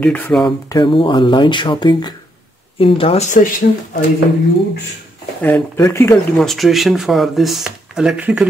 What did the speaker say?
From Temu online shopping. In last session I reviewed and practical demonstration for this electrical.